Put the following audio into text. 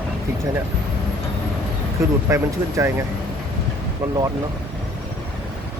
ทิ้งแค่เนี้ย คือดูดไปมันชื่นใจไง ร้อนๆเนาะ